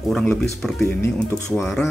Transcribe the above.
Kurang lebih seperti ini untuk suara.